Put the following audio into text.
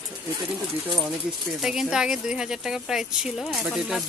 এটা কিন্তু ভিতরে অনেক স্পেস। এটা কিন্তু আগে 2000 টাকা প্রাইস ছিল, এখন এটা।